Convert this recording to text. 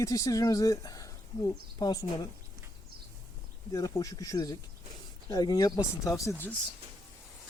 Yetiştiricimize bu pansumanı yara poşu küçülecek. Her gün yapmasını tavsiye edeceğiz.